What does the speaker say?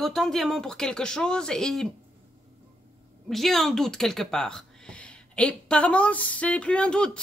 Autant de diamants pour quelque chose et j'ai un doute quelque part. Et apparemment, c'est plus un doute.